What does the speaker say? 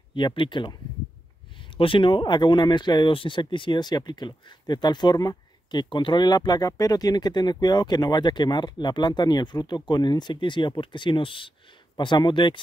y aplíquelo. O si no, haga una mezcla de dos insecticidas y aplíquelo, de tal forma que controle la plaga, pero tiene que tener cuidado que no vaya a quemar la planta ni el fruto con el insecticida, porque si nos pasamos de